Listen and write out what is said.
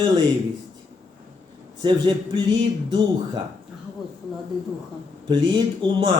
Терпеливість. Це вже плід духа, Ага, вот плоды духа. Плід ума.